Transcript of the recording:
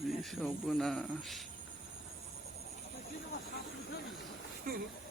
সর্বনাশ।